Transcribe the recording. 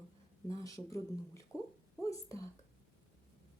Нашу бруднульку ось так.